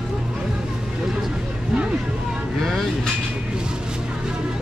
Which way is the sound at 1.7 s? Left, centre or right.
Centre.